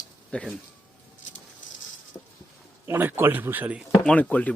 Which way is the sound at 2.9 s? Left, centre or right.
Right.